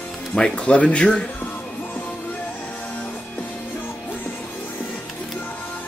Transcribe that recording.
Mike Clevinger.